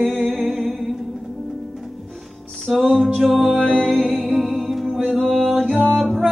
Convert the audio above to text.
So join with all your